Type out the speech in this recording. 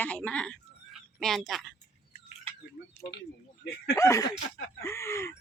ให้มา แม่นจ้ะ ขึ้นมันบ่มีหมู่